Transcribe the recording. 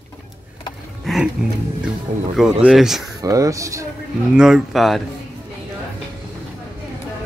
Got this. First. Notepad.